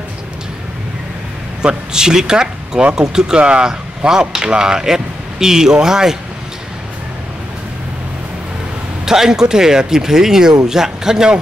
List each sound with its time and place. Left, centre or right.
1.6 s speech: centre
3.3 s speech: right
9.0 s speech: centre